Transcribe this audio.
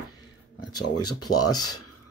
That's always a plus.